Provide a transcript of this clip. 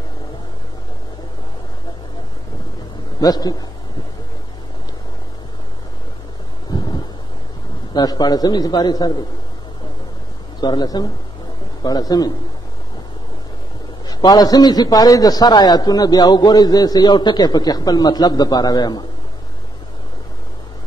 بس ټیک. دا شپاړسمې سپارې سر دی، څوارلسمې، شپاړسمې سپارې د سر آیاتونه بیا وګورئ. زه یو ټکی پکې خپل مطلب دپاره وایم.